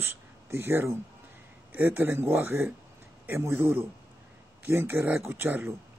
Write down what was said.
Dijeron: este lenguaje es muy duro, ¿quién querrá escucharlo?